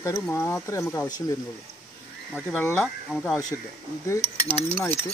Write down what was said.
കരു മാത്രമേ നമുക്ക് ആവശ്യം വരുന്നുള്ളൂ. ബാക്കി വെള്ള നമുക്ക് ആവശ്യമില്ല. ഇത് നന്നായിട്ട്.